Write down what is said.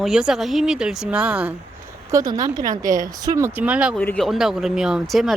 여자가 힘이 들지만 그것도 남편한테 술 먹지 말라고 이렇게 온다고 그러면 제 말.